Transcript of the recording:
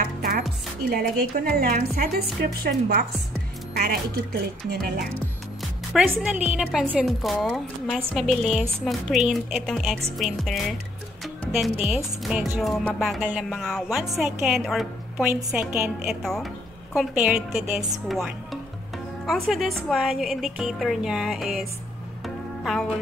Laptops, ilalagay ko na lang sa description box para i-click nyo na lang. Personally, napansin ko, mas mabilis mag-print itong Xprinter than this. Medyo mabagal na mga 1 second or 0 second ito compared to this one. Also, this one, yung indicator niya is power.